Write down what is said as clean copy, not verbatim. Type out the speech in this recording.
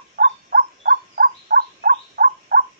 (no speech)